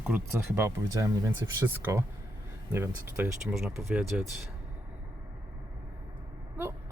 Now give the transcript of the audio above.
Wkrótce chyba opowiedziałem mniej więcej wszystko. Nie wiem, co tutaj jeszcze można powiedzieć. No,